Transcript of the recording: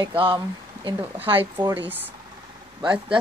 Like in the high 40s. But